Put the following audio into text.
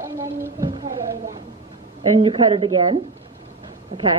And then you can cut it again. And you cut it again? Okay.